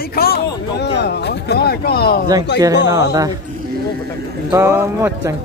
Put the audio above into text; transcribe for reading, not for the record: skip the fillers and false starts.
Dân kia này nó ta. Có một chẳng.